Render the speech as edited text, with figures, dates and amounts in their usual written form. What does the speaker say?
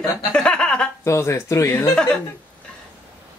Todo se destruye, ¿no?